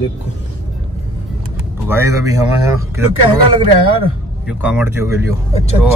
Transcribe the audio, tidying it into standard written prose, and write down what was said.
देखो तो गाइस अभी हम यहाँ क्या लग रहा है यार, ये कामड़ के लिए। अच्छा। तो।